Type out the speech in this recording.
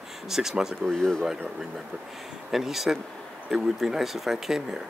6 months ago, a year ago, I don't remember. And he said it would be nice if I came here.